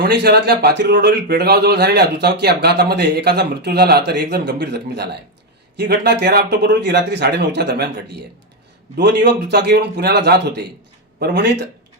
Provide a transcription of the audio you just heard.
परभणी शहरातल्या पाथरी रोडवरील पेडगावजवळ झालेल्या दुचाकी अपघातामध्ये एकाचा मृत्यू झाला तर एक जण गंभीर जखमी झाला आहे. ही घटना 13 ऑक्टोबर रोजी रात्री 9:30च्या दरम्यान घडली आहे. दोन युवक दुचाकीवरून पुण्याला जात होते. परभणीत.